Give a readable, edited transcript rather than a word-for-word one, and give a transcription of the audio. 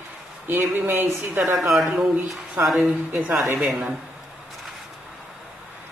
ये भी मैं इसी तरह काट लूँगी सारे के सारे बैंगन।